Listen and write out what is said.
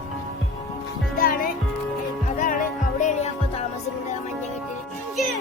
അതാണ് അവിടെയാണ് ഞാൻ ഇപ്പൊ താമസിക്കുന്നത്, ആ മഞ്ഞ കെട്ടിൽ.